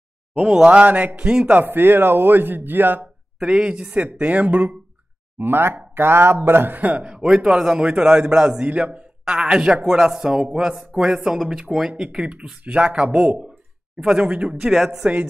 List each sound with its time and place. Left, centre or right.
0.7 s speech: right
1.6 s speech: right
3.3 s speech: centre
5.4 s speech: right
6.8 s speech: right
7.2 s a man's voice: centre
10.8 s speech: centre
11.1 s a man's voice: centre
14.6 s a man's voice: centre